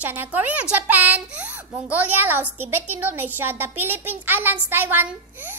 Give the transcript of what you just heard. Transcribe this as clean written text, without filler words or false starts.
China, Korea, Japan, Mongolia, Laos, Tibet, Indonesia, the Philippines Islands, Taiwan,